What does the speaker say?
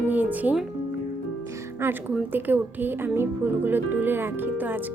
নিয়েছি। আর ঘুম থেকে উঠেই আমি ফুলগুলো তুলে রাখি। তো আজকে।